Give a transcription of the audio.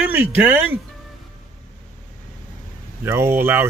Me, gang. Y'all all out.